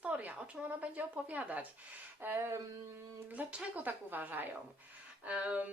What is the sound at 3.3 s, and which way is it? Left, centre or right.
Speech, centre.